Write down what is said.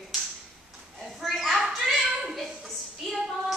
Every afternoon with his feet up on